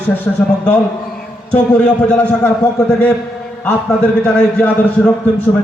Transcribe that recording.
স্বেচ্ছাসেবক দল চকরিয়া উপজেলা শাখার পক্ষ থেকে আপনাদেরকে জানাই জিয়া আদর্শ রক্তিম শুভেচ্ছা।